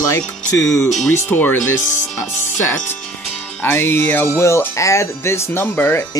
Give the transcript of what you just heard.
Like to restore this set, I will add this number.